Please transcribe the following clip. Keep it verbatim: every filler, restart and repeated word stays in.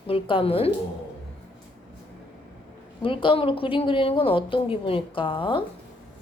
물감은? 우와. 물감으로 그림 그리는 건 어떤 기분일까?